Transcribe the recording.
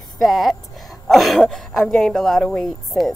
Fat. I've gained a lot of weight since.